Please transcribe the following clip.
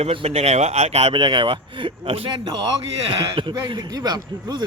มันเป็นยังไงวะอาการเป็นยังไงวะ กูแน่นท้องเหี้ยแม่งตะกี้แบบรู้สึก